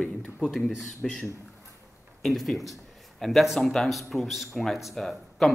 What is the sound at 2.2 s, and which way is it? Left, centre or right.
Speech, centre.